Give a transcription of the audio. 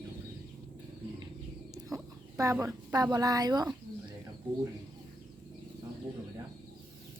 ปลาบ่หลายบ่ อะไรกับปูนี่ น้องปูกับบ่จัก